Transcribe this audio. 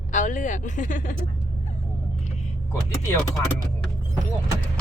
เอาเรื่อง โอ้โหกดนิดเดียวควันโอ้โหท่วมเลย